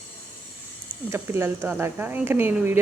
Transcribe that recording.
ఇంకా పిల్లలతో అలాగా ఇంకా నేను వీడియో.